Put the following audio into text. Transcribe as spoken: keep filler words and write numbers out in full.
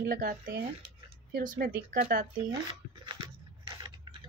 लगाते हैं, फिर उसमें दिक्कत आती है।